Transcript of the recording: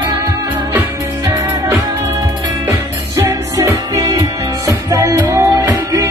Je ne sais plus, ce talon.